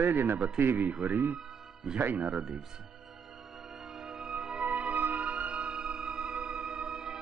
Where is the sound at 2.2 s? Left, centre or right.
Centre.